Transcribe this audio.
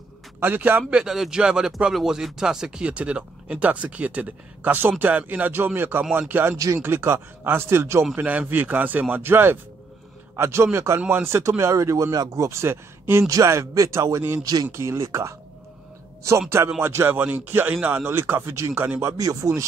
And you can bet that the driver, they probably was intoxicated, you know. Intoxicated. Because sometimes in a Jamaica, man can drink liquor and still jump in a vehicle and say, man, drive. A Jamaican man said to me already when me I grew up, say, he drive better when he drinking liquor. Sometimes he might drive and he nah no liquor for drink and he but be a full.